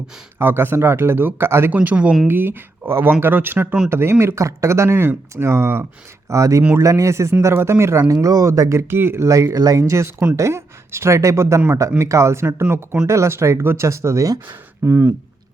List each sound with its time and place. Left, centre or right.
0.3 s speech: right
1.7 s speech: centre; by 12.5 s right
12.5 s speech: right
13.1 s speech: right
14.4 s speech: right